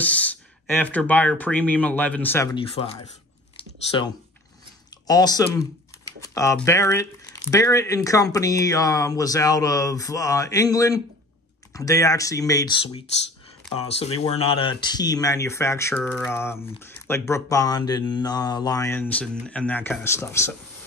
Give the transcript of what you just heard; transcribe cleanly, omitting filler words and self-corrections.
After buyer premium, $11.75. So awesome. Barratt and Company was out of England. They actually made sweets. So they were not a tea manufacturer like Brooke Bond and Lyons and that kind of stuff. So.